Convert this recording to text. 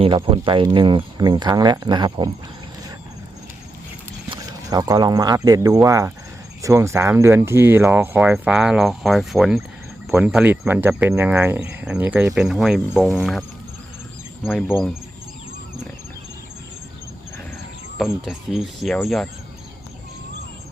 นี่เราพ่นไปหนึ่งครั้งแล้วนะครับผม เราก็ลองมาอัปเดตดูว่าช่วง 3 เดือนที่รอคอยฟ้ารอคอยฝน ผลผลิตมันจะเป็นยังไง อันนี้ก็จะเป็นห้วยบงนะครับ ห้วยบง ต้นจะสีเขียวยอด